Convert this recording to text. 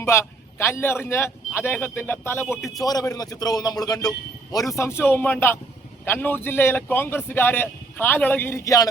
കല്ലെറിഞ്ഞ് അദ്ദേഹത്തിന്റെ തല പൊട്ടി ചോര വരുന്ന ചിത്രവും നമ്മൾ കണ്ടു. ഒരു സംശയവും വേണ്ട, കണ്ണൂർ ജില്ലയിലെ കോൺഗ്രസുകാര് കാലിളകിയിരിക്കുകയാണ്.